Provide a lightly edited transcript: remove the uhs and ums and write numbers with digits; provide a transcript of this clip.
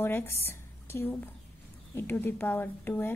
4x cube e to the power 2x.